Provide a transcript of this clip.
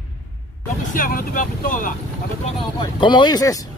Yo quisiera cuando tuviera pistola, la pistola. ¿Cómo dices?